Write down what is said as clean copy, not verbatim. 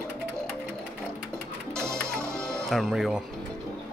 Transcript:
Unreal.